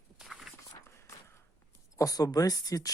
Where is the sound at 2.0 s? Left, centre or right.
Left.